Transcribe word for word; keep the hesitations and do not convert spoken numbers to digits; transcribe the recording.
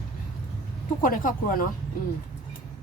ทุกคนในครอบครัวเนาะอืม